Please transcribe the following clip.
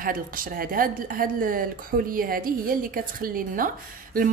هاد القشر هذا، هاد الكحوليه هذه هي اللي كتخلي لنا.